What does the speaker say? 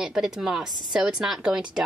But it's moss, so it's not going to die.